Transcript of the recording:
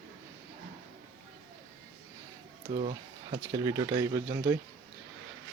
তো আজকের ভিডিওটা এই পর্যন্তই।